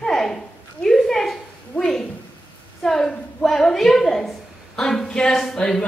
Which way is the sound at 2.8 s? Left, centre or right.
Centre.